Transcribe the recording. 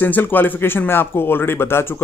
Essential qualification मैं आपको already बता चुका।